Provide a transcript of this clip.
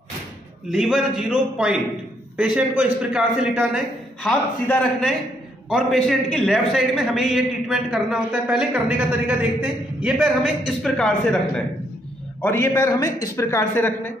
Liver 0 point, patient को इस प्रकार से लिटाना है, हाथ सीधा रखना है और पेशेंट की लेफ्ट साइड में हमें ये ट्रीटमेंट करना होता है। पहले करने का तरीका देखते हैं। ये पैर हमें इस प्रकार से रखना है और ये पैर हमें इस प्रकार से रखना है।